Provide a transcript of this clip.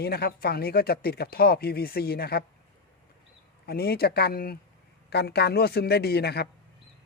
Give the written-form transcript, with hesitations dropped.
นี้นะครับ ฝั่งนี้ก็จะติดกับท่อ PVC นะครับ อันนี้จะกันการรั่วซึมได้ดีนะครับ